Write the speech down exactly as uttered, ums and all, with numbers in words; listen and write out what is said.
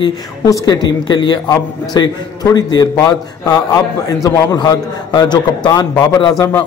उसके टीम के लिए अब से थोड़ी देर बाद अब इंजमाम उल हक जो कप्तान बाबर आजम है।